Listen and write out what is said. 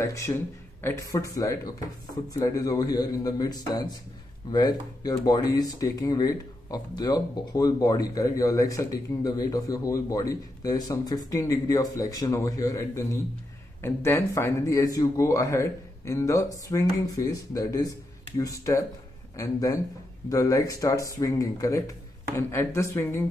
Flexion at foot flat. Okay, foot flat is over here in the mid stance, where your body is taking weight of your whole body, correct? Your legs are taking the weight of your whole body. There is some 15 degree of flexion over here at the knee. And then finally, as you go ahead in the swinging phase, that is, you step and then the leg starts swinging, correct? And at the swinging